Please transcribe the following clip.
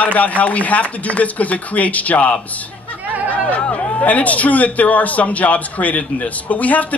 About how we have to do this because it creates jobs. And it's true that there are some jobs created in this, but we have to